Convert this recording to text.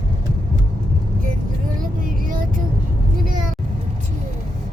ജന്തുക്കളുടെ വീട്ടിലോട്ട് ഇങ്ങനെ.